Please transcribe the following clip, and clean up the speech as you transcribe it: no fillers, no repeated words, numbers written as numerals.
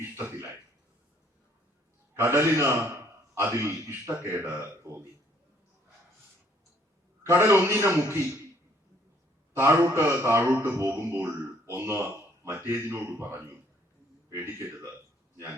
ഇഷ്ടത്തിലായി. കടലിന് അതിൽ ഇഷ്ടക്കേട് തോന്നി. കടൽ ഒന്നിനെ മുക്കി താഴോട്ട് താഴോട്ട് പോകുമ്പോൾ ഒന്ന് മറ്റേതിനോട് പറഞ്ഞു, പേടിക്കരുത്, ഞാൻ.